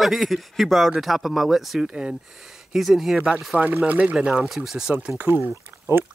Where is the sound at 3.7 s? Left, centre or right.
Right.